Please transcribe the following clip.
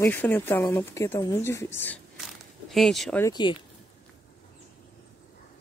Vou enfrentá-la não, porque tá muito difícil. Gente, olha aqui.